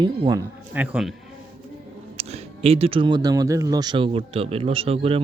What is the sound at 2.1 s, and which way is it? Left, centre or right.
Speech, right.